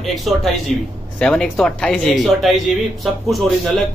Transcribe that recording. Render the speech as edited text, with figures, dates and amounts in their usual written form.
128 GB। 7 128 GB। 128 GB, सब कुछ original है।